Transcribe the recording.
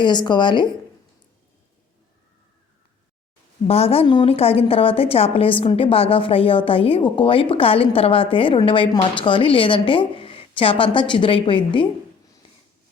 వేసుకోవాలి. బాగా నూనె కాగిన తర్వాతే చేపలు వేసుకుంటే బాగా ఫ్రై అవుతాయి. ఒకవైపు కాలిన తర్వాతే రెండు వైపు మార్చుకోవాలి, లేదంటే చేప అంతా చిదురైపోయిద్ది.